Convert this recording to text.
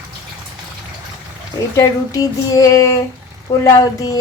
এটা রুটি দিয়ে, পোলাও দিয়ে।